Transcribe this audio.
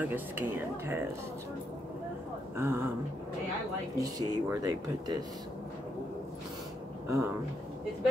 Like a scan test. You see where they put this.